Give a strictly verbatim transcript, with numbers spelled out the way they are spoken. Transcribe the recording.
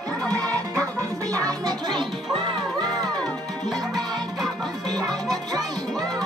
Little red car pulls behind the train. Whoa, whoa. Little red car pulls behind the train. Whoa.